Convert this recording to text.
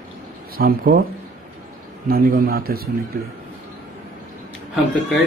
शाम को नानी गाँव में आते हैं सोने के लिए। हम तो कई।